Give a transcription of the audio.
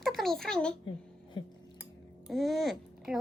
텁텁함이 살아있네. 별로.